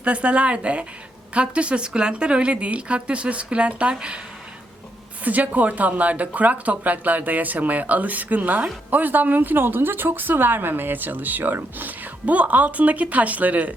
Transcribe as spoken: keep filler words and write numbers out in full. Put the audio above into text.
Deseler de kaktüs ve sukulentler öyle değil. Kaktüs ve sukulentler sıcak ortamlarda, kurak topraklarda yaşamaya alışkınlar. O yüzden mümkün olduğunca çok su vermemeye çalışıyorum. Bu altındaki taşları